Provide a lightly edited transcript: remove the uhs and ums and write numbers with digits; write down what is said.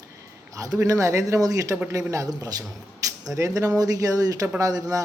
അത് പിന്നെ നരേന്ദ്രമോദിക്ക് ഇഷ്ടപ്പെട്ടില്ലെങ്കിൽ പിന്നെ അതും പ്രശ്നമാണ്. നരേന്ദ്രമോദിക്ക് അത് ഇഷ്ടപ്പെടാതിരുന്നാൽ.